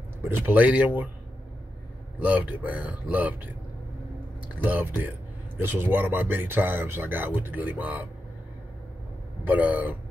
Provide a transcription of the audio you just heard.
But this Palladium one, loved it, man. Loved it. Loved it. This was one of my many times I got with the Goodie Mob. But